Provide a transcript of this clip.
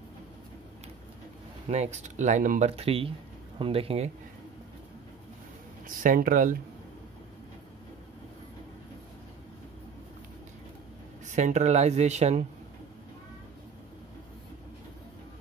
Next line number 3 हम देखेंगे centralisation.